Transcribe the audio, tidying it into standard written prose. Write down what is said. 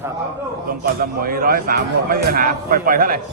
ครับ ลงเกาะสมุย136ไม่มีปัญหา ปล่อยๆเท่าไหร่